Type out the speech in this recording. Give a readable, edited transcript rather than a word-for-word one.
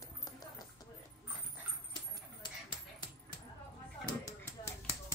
I thought we split it. I thought we were done.